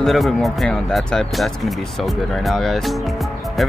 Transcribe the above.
A little bit more paint on that side, but that's gonna be so good right now, guys.